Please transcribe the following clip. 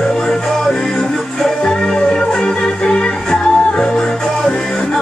Everybody in the club.